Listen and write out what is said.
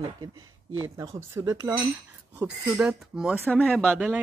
लेकिन ये इतना खूबसूरत लॉन, खूबसूरत मौसम है, बादल हैं।